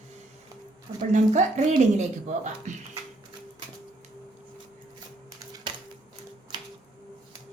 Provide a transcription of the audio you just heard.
അപ്പോൾ നമുക്ക് റീഡിങ്ങിലേക്ക് പോകാം.